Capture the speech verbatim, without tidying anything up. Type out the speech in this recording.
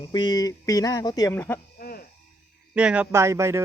ปีปีหน้าเขาเตรียมแล้ว เนี่ยครับใบใบเดิม